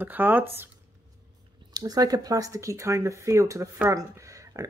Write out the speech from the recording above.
The cards. It's like a plasticky kind of feel to the front.